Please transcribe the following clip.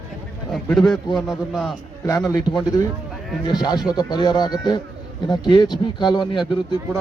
ಬಿಡಬೇಕು ಅನ್ನೋದನ್ನ ಪ್ಲ್ಯಾನಲ್ಲಿ ಇಟ್ಕೊಂಡಿದ್ವಿ. ನಿಮಗೆ ಶಾಶ್ವತ ಪರಿಹಾರ ಆಗುತ್ತೆ. ಇನ್ನು KHB colony ಅಭಿವೃದ್ಧಿ ಕೂಡ.